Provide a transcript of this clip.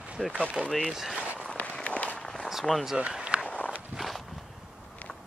Did a couple of these. This one's a